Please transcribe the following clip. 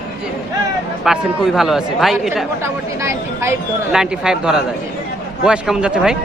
Percent খুবই ভালো আছে ভাই। এটা মোটামুটি 95 ধরা। 95 ধরা যায়। বয়স কেমন যাচ্ছে ভাই?